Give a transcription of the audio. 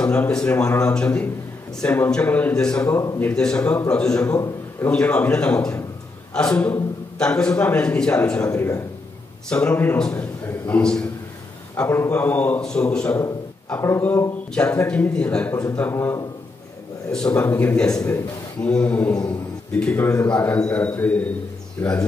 ସଂଗ୍ରାମ କେଶରୀ ମହାରଣା ଅଛନ୍ତି। ସେ ମଞ୍ଚକଳା ନିର୍ଦ୍ଦେଶକ, ପ୍ରଯୋଜକ ଏବଂ ଜଣେ ଅଭିନେତା ମଧ୍ୟ। ଆସନ୍ତୁ, ତାଙ୍କ ସହିତ ଆମେ ଆଜି କିଛି ଆଲୋଚନା କରିବା। ସଂଗ୍ରାମ ଭାଇ, ନମସ୍କାର। ନମସ୍କାର। ଆପଣଙ୍କୁ ଆମ ଶୋକୁ ସ୍ୱାଗତ। ଆପଣଙ୍କ ଯାତ୍ରା କେମିତି ହେଲା ଏପର୍ଯ୍ୟନ୍ତ? ଆପଣ ସୋପାନକୁ କେମିତି ଆସିଲେ? ମୁଁ ବିକେ college of art and କ୍ରାଫ୍ଟରେ।